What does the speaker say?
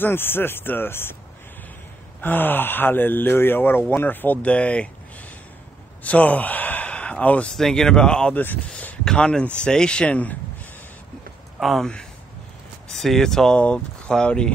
And sisters. Oh, hallelujah. What a wonderful day. So, I was thinking about all this condensation. See, it's all cloudy.